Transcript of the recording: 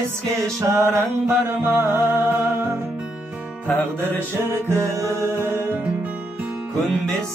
Шараң бар ма, тағдыр шіркін, көнбес.